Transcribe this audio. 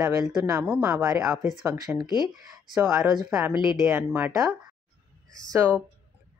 వెళ్తున్నాము మా వారి ఆఫీస్ ఫంక్షన్కి. సో ఆ రోజు ఫ్యామిలీ డే అన్నమాట. సో.